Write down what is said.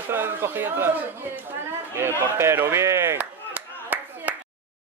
Atrás, coge ahí atrás. Bien, portero, bien.